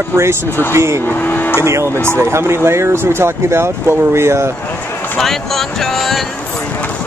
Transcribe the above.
Preparation for being in the elements today. How many layers are we talking about? What were we? Lined long johns.